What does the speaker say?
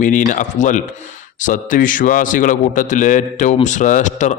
അഫ്ളൽ, സത്യവിശ്വാസികളെ കൂട്ടത്തിൽ ഏറ്റവും ശ്രേഷ്ഠർ.